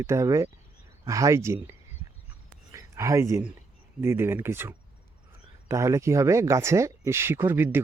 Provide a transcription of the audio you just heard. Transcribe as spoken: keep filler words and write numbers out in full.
দিতে হবে hygiene, hygiene দিয়ে দেবেন কিছু, তাহলে কি হবে, গাছে শিকড় বৃদ্ধি।